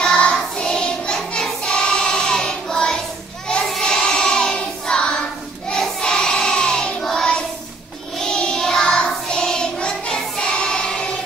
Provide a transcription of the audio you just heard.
All sing with the same voice, the same song, the same voice. We all sing with the same.